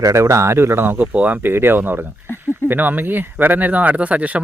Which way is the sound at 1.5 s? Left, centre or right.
Right.